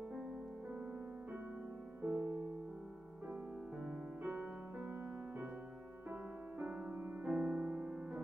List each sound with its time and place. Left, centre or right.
2.0 s music: centre
3.8 s music: centre
6.6 s music: centre